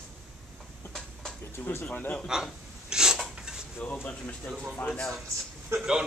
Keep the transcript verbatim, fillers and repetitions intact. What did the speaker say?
Got two ways to find out. Huh? Do a whole bunch of mistakes and find out. Don't.